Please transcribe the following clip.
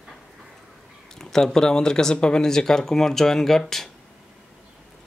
তারপরে আমাদের কাছে পাবেন এই যে কারকুমার জয়েন্ট গার্ড।